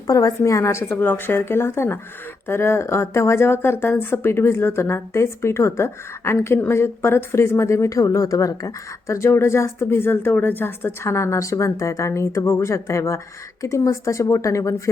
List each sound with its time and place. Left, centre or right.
0.1 s speech: left